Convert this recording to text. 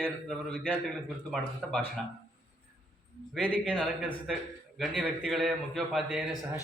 ರವರು ವಿದ್ಯಾರ್ಥಿಗಳ ಕುರಿತು ಮಾಡಿದಂಥ ಭಾಷಣ. ವೇದಿಕೆಯನ್ನು ಅಲಂಕರಿಸಿದ ಗಣ್ಯ ವ್ಯಕ್ತಿಗಳೇ, ಮುಖ್ಯೋಪಾಧ್ಯಾಯರೇ, ಸಹ.